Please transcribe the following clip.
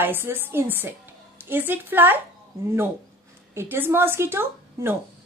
Insect. Is it fly? No. It is mosquito? No.